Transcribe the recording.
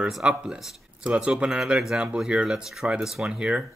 Uplist. So let's open another example here. Let's try this one here.